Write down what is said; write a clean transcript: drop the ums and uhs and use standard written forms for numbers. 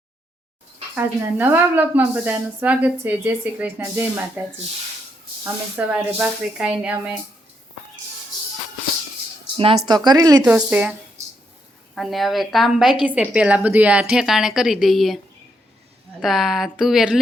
આજના નવા બ્લોગમાં બધાનું સ્વાગત છે. જય શ્રી કૃષ્ણ, જય માતાજી. અમે સવારે ભાખરી ખાઈને અમે નાસ્તો કરી લીધો છે અને હવે કામ બાકી છે. પહેલાં બધું આ ઠેકાણે કરી દઈએ. તો આ તુવેર.